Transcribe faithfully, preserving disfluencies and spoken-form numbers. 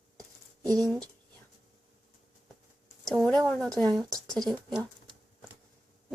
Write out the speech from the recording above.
일인 줄이야. 오래 걸려도 양해 부탁드리고요.